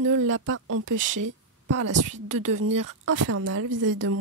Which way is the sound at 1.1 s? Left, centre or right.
Right.